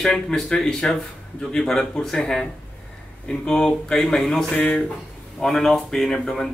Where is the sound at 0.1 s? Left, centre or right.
Centre.